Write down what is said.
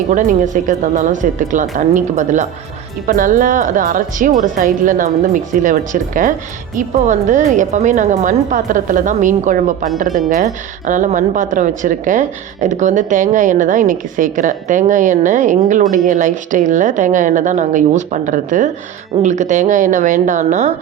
கூட நீங்கள் சேர்க்கறதா இருந்தாலும் சேர்த்துக்கலாம் தண்ணிக்கு பதிலாக. இப்போ நல்லா அதை அரைச்சி ஒரு சைடில் நான் வந்து மிக்சியில் வச்சுருக்கேன். இப்போ வந்து எப்போவுமே நாங்கள் மண் பாத்திரத்தில் தான் மீன் குழம்பு பண்ணுறதுங்க. அதனால் மண் பாத்திரம் வச்சுருக்கேன். இதுக்கு வந்து தேங்காய் எண்ணெய் தான் இன்றைக்கி சேர்க்குறேன். தேங்காய் எண்ணெய் எங்களுடைய லைஃப் ஸ்டைலில் தேங்காய் எண்ணெய் தான் நாங்கள் யூஸ் பண்ணுறது. உங்களுக்கு தேங்காய் எண்ணெய் வேண்டான்னா